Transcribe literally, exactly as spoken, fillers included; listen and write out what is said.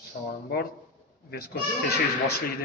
Savolim bor. V S Code tekshiringiz boshligida.